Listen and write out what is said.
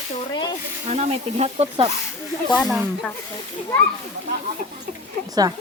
Ano may tighakot sa kuana. Sa.